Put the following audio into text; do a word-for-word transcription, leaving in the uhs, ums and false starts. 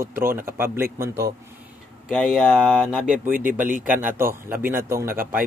Otro naka-public man to. Kaya uh, nabi pwede balikan ato, labi na tong naka five.